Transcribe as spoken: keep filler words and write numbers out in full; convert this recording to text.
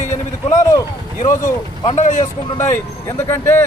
ఎనిమిది కులాలు ఈరోజు పండగ చేసుకుంటున్నాయి. ఎందుకంటే.